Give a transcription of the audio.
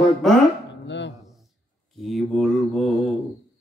আকবার। কি বলবো?